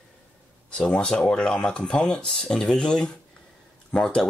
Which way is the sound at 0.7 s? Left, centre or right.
Centre.